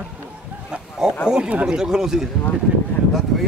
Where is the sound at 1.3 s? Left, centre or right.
Centre.